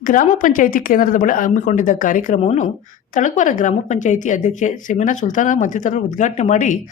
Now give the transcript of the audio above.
ಗ್ರಾಮ ಪಂಚಾಯಿತಿ ಕೇಂದ್ರದ ಬಳಿ ಹಮ್ಮಿಕೊಂಡಿದ್ದ ಕಾರ್ಯಕ್ರಮವನ್ನು ತಳಗವಾರ ಗ್ರಾಮ ಪಂಚಾಯಿತಿ ಅಧ್ಯಕ್ಷೆ ಸೆಮಿನಾ ಸುಲ್ತಾನ ಮತ್ತಿತರರು ಉದ್ಘಾಟನೆ ಮಾಡಿ.